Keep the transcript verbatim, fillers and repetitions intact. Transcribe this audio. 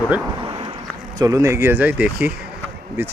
করে। চলুন এগিয়ে যাই, দেখি। বিচ।